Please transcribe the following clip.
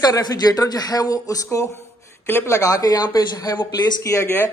का रेफ्रिजरेटर जो है वो उसको क्लिप लगा के यहाँ पे जो है वो प्लेस किया गया है।